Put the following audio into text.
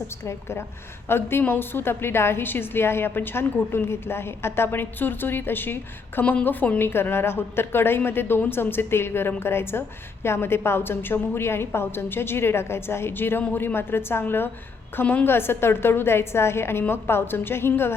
Subscribe करा. अगदी मौसूत आपली डाळही शिजली आहे, आपण छान घोटून घेतलं आहे. आता आपण एक चुरचुरीत अशी खमंग फोडणी करणार आहोत. तर कढईमध्ये 2 चमचे तेल गरम करायचं, यामध्ये पाव चमचा मोहरी आणि पाव चमचा जिरे टाकायचं आहे. जिरं मोहरी मात्र चांगलं खमंग असं तडतडू द्यायचं आहे आणि मग पाव चमचा हिंग.